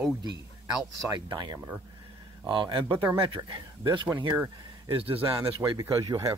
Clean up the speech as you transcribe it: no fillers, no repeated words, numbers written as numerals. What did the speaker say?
OD, outside diameter. But they're metric. This one here is designed this way because you'll have